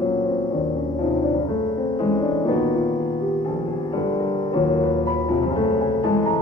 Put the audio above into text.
(no speech)